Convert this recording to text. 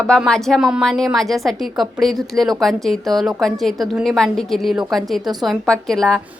बाबा, माझ्या मम्माने माझ्यासाठी कपडे धुतले लोकांच्या इथं, लोकांच्या इथं धुनी भांडी केली, लोकांच्या इथं स्वयंपाक केला.